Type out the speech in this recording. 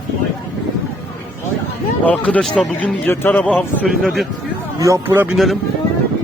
Arkadaşlar, bugün yeter hava serinledi. Bir vapura binelim.